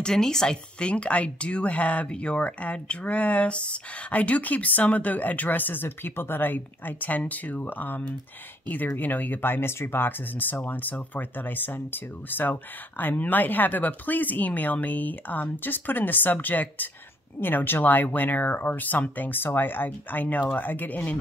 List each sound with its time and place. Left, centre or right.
0.0 s a woman's voice: centre; by 21.2 s left